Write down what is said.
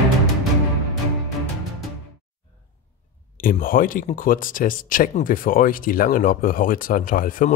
Im heutigen Kurztest checken wir für euch die Lange Noppe horizontal